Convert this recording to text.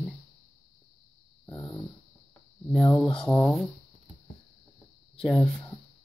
Mel Hall, Jeff.